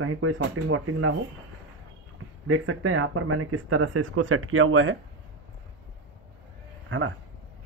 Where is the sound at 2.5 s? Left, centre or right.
Right.